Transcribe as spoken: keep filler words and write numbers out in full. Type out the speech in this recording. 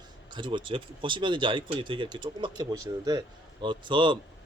가지고 있죠. 보시면 이제 아이콘이 되게 이렇게 조그맣게 보이시는데 어, 더.